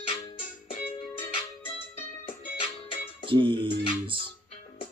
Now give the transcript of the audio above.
Jeez.